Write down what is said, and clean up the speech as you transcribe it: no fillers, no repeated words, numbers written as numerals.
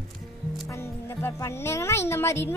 அந்த பண்ணீங்கன்னா இந்த மாதிரி.